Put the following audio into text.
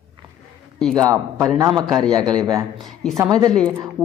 ಈಗ ಪರಿಣಾಮಕಾರಿಯಾಗಲಿವೆ. ಈ ಸಮಯದಲ್ಲಿ.